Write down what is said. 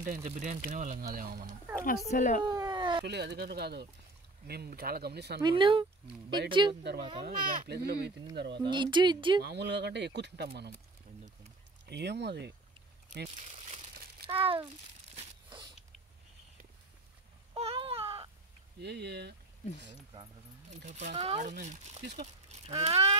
అంటే ఇంత బిర్యానీ తినేవాళ్ళం కాదేమో మనం. అస్సలు. యాక్చువల్లీ అది కాదు, మేము చాలా గమనిస్తాం. బయట పోయిన తర్వాత ఇలాంటి ప్లేస్లో పోయి తిన్న తర్వాత మామూలుగా కంటే ఎక్కువ తింటాం మనం. ఏమో అది. ఏ ఏ తీసుకో.